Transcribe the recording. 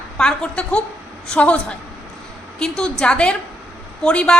পার করতে খুব সহজ হয়। কিন্তু যাদের পরিবার।